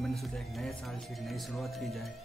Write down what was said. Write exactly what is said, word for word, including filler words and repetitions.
मैंने सोचा एक नए साल से एक नई शुरुआत की जाए।